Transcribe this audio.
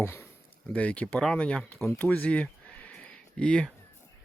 Деякі поранення, контузії і.